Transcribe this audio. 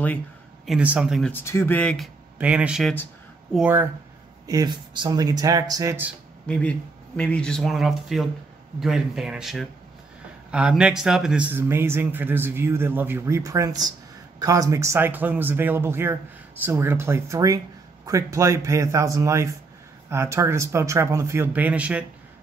Into something that's too big, banish it, or if something attacks it, maybe you just want it off the field, go ahead and banish it. Next up, and this is amazing for those of you that love your reprints, Cosmic Cyclone was available here, so we're going to play 3. Quick play, pay 1,000 life, target a spell trap on the field, banish it.